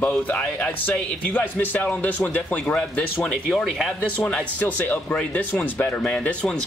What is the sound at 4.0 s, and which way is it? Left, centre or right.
Speech, centre.